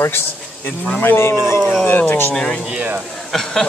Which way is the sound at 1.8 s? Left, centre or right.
Left.